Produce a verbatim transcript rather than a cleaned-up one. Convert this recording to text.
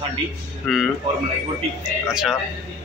हांडी हम्म और मलाई बोटी। अच्छा।